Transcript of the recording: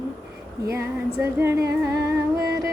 या जगण्यावर.